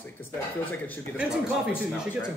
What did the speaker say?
Because that feels like it should be the strongest And some coffee too. You should get some.